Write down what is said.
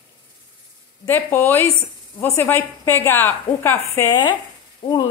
Depois, você vai pegar o café, o